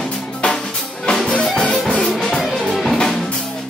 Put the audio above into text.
(no speech)